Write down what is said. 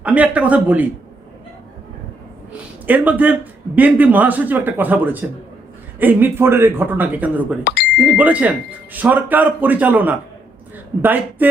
আমি একটা কথা বলি, এর মধ্যে বিএনপি মহাসচিব একটা কথা বলেছেন এই মিটফোর্ডের এই ঘটনাকে কেন্দ্র করে। তিনি বলেছেন, সরকার পরিচালনার দায়িত্বে